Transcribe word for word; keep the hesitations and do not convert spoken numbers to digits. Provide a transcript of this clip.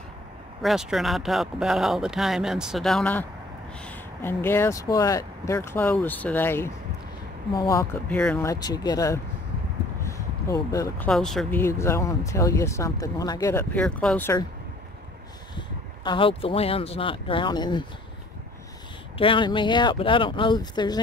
Restaurant I talk about all the time in Sedona. And guess what? They're closed today. I'm gonna walk up here and let you get a little bit of closer view because I want to tell you something when I get up here closer. I hope the wind's not drowning, drowning me out, but I don't know if there's